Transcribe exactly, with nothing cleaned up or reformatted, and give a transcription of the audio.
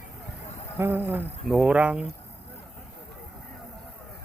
아, 노랑.